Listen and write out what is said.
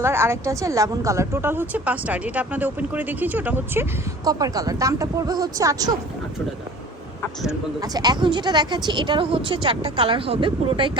Colour, আরেকটা আছে lemon colour. Total হচ্ছে পাঁচটা। যেটা আপনাদের ওপেন করে দেখিয়েছি ওটা হচ্ছে কপার কালার। দামটা পড়বে হচ্ছে 800। 800 টাকা। 800। আচ্ছা, এখন যেটা দেখাচ্ছি এটারও হচ্ছে চারটা কালার হবে, পুরোটাই।